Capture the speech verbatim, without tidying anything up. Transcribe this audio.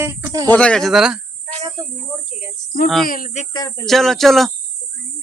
কোথায় গেছে তারা? তারা তো ভোরকে গেছে। দেখতে আর পেলাম। চলো চলো।